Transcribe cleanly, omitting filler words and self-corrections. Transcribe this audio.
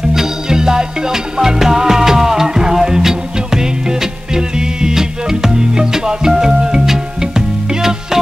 You light up my life. You make me believe everything is possible. You're so